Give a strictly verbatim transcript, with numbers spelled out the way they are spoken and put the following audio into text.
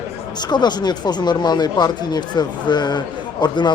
Szkoda, że nie tworzy normalnej partii, nie chce w ordynacji.